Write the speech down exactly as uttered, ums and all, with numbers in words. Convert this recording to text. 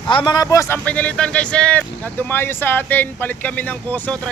Ah, mga boss, ang pinilitan kay sir na dumayo sa atin, palit kami ng kuso.